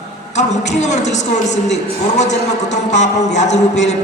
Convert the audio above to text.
కాబట్టి ముఖ్యంగా మనం తెలుసుకోవాల్సింది పూర్వజన్మ కృతం పాపం వ్యాధి రూపేణ.